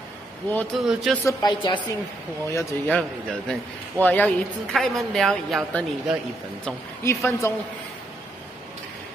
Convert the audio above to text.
我这就是白嘉欣，我要这样的人，我要一直开门了，要等你的一分钟，一分钟。